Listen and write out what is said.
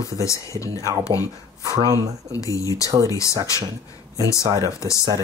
This hidden album from the utility section inside of the settings.